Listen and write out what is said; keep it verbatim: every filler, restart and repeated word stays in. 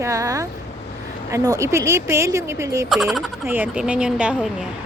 Siya, ano, ipil-ipil, yung ipil-ipil. Ayan, tingnan yung dahon niya.